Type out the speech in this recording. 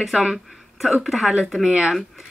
Liksom ta upp det här lite med.